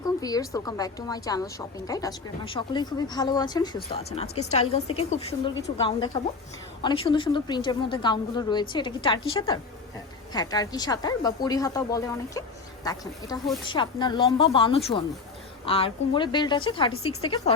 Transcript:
Viewers, welcome back to my channel Shopping Guide. আজকে আপনারা সকলেই খুবই ভালো আছেন, সুস্থ আছেন। আজকে স্টাইল গার্লস থেকে খুব সুন্দর কিছু গাউন দেখাবো। অনেক সুন্দর সুন্দর প্রিন্টের মধ্যে গাউনগুলো রয়েছে। এটা কি টার্কি সাঁতার? হ্যাঁ। হ্যাঁ, টার্কি সাঁতার বা পরিহাতা বলে অনেকে। দেখেন, এটা হচ্ছে আপনার লম্বা 52-54, আর কোমরে বেল্ট আছে 36 থেকে।